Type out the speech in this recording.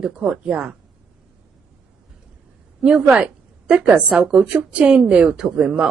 The courtyard. Như vậy, tất cả 6 cấu trúc trên đều thuộc về mẫu.